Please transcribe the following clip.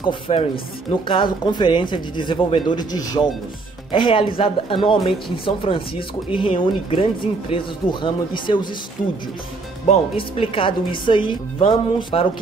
Conference, no caso, Conferência de Desenvolvedores de Jogos. É realizada anualmente em São Francisco e reúne grandes empresas do ramo e seus estúdios. Bom, explicado isso aí, vamos para o que